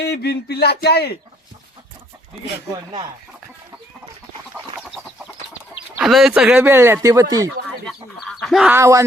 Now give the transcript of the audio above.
बिन पिल्लाची आहे. अरे सगळे बेळल्या ते बती हा.